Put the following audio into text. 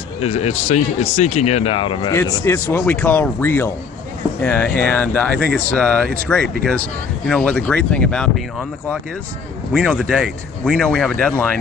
It's sinking in now, I imagine. It's what we call real. And I think it's great because, you know what the great thing about being on the clock is? We know the date. We know we have a deadline.